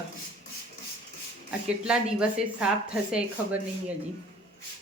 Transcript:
આ કેટલા દિવસે સાફ થશે એ ખબર નહીં હજી.